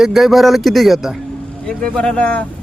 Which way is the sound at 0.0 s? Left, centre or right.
Centre.